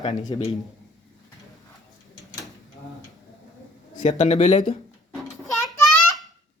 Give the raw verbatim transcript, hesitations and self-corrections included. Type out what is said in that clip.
કાની છે બેયની. શેતનને બે તો.